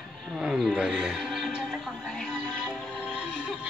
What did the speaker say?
Ándale. Ya te contaré.